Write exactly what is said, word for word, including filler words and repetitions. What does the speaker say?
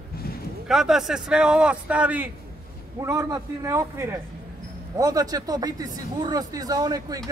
Kada se sve ovo stavi u normativne okvire, onda će to biti sigurnost i za one koji